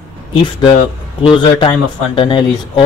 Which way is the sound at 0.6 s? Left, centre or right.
Centre.